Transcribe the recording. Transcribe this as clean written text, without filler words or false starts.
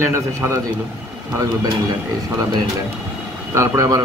Land আছে সাদা, যেগুলো সাদাগুলো ব্যারেন ল্যান্ড, এই সাদা ব্যারেন ল্যান্ড। তারপরে আবার